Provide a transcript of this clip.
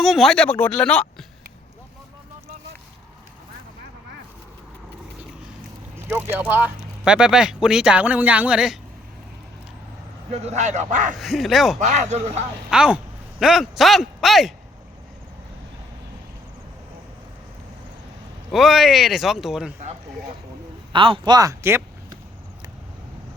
งมหอยแต่บักโดดแล้วเนาะ อีกยกเดียวพอ ไปไปไป กูหนีจากมึง มึงย่างเมือเด้ ยกสุดท้ายดอกมา เร็ว มา ยกสุดท้าย เอา หนึ่ง สอง ไป โอ้ย ได้สองตัวหนึ่ง สามตัว ตัวหนึ่ง เอา พ่อ เก็บ